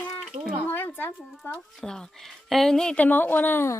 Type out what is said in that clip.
Los, nej tais mov ua na.